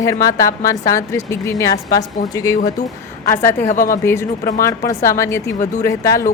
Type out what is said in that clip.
શહેરમાં તાપમાન 37 ડિગ્રીની આસપાસ પહોંચી ગયું હતું. આ સાથે હવામાં ભેજનું પ્રમાણ પણ સામાન્યથી વધુ રહેતા.